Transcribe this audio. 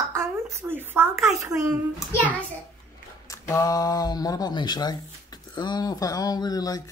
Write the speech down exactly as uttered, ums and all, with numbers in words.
I want sweet frog ice cream. Yeah, that's it. Um, what about me? Should I? I don't know if I, I don't really like.